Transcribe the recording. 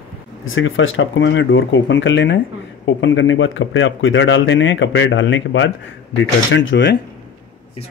जैसे कि फर्स्ट आपको मैम ये डोर को ओपन कर लेना है। ओपन करने के बाद कपड़े आपको इधर डाल देने हैं। कपड़े डालने के बाद डिटर्जेंट जो है इस।